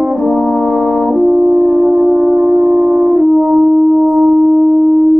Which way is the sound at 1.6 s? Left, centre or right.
Centre.